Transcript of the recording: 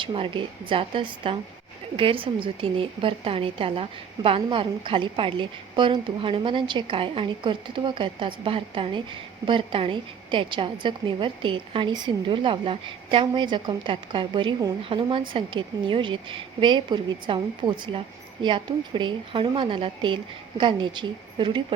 मार्गे जात असता गैरसमजुतीने भरताने त्याला बाण मारून खाली पाडले. परंतु हनुमानाचे काय आणि कर्तृत्व कळताच भरताने त्याच्या जखमेवर तेल आणि सिंदूर लावला. त्यामुळे जखम तात्काळ बरी होऊन हनुमान संकेत नियोजित वेळेपूर्वीच जाऊन पोचला. यातून पुढे हनुमानाला तेल घालण्याची रूढी.